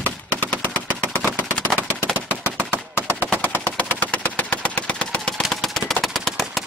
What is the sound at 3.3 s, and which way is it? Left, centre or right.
Engine, left.